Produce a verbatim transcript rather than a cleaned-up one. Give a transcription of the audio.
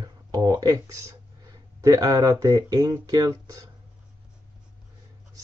A X, det är att det är enkelt.